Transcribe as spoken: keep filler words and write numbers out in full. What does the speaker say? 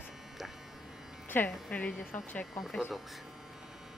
Da. Ce religie sau ce confesie? Ortodox.